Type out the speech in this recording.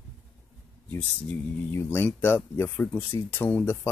You linked up, your frequency tuned the fuck.